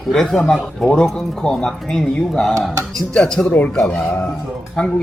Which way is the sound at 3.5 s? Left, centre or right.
Left.